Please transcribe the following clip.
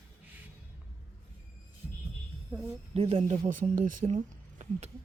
ডিজাইনটা পছন্দ হয়েছিল, কিন্তু।